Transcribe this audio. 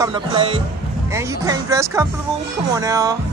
Come to play, and you can't dress comfortable? Come on now.